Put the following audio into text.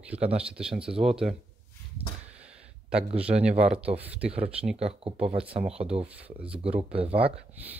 Kilkanaście tysięcy złotych. Także nie warto w tych rocznikach kupować samochodów z grupy VAG.